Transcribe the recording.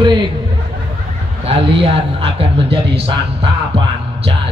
Kalian akan menjadi santapan.